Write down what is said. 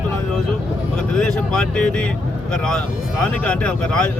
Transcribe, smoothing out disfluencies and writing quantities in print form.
ఈరోజు ఒక తెలుగుదేశం పార్టీని ఒక స్థానిక అంటే ఒక.